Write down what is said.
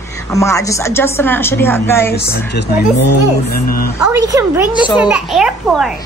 Ang mga adjust-adjust na siya diha, guys. Adjust na yung mode, ana. Oh, you can bring this to the airport.